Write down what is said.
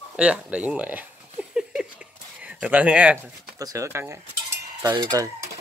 Ây da, đĩ mẹ. Từ từ nha, tao sửa cân á. Từ từ.